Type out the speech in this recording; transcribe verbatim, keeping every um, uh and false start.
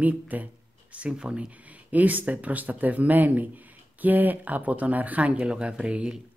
Μήτε, σύμφωνοι, είστε προστατευμένοι και από τον Αρχάγγελο Γαβριήλ.